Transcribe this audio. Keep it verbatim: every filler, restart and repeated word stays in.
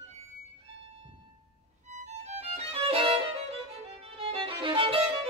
(no speech)